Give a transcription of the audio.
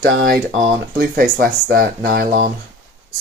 Dyed on Blueface Leicester nylon.